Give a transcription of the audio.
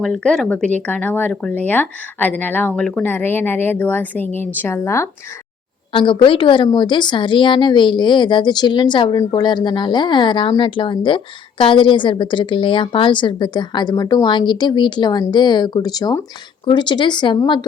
அவங்களுக்கு ரொம்ப பெரிய கனவாக இருக்கும் இல்லையா? அதனால அவங்களுக்கும் நிறைய நிறைய துவா செய்யுங்க இன்ஷா அல்லாஹ். அங்கே போயிட்டு வரும்போது சரியான வெயில், ஏதாவது சில்லுன்னு சாப்பிடணும் போல் இருந்தனால ராம்நாட்டில் வந்து காதரியா சர்பத்து இருக்கு இல்லையா, பால் சர்பத்து, அது மட்டும் வாங்கிட்டு வீட்டில் வந்து குடித்தோம். குடிச்சிட்டு செம்ம.